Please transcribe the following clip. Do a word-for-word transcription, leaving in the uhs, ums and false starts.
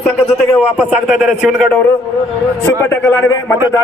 ಸಂಘದ ಜೊತೆಗೆ ವಾಪಸ್ ಆಗ್ತಾ ಇದ್ದಾರೆ ಶಿವನಗೌಡ ಅವರು. ಸೂಪರ್ ಟ್ಯಾಕಲ್ ಆಡಿದೆ ಮತ್ತೆ.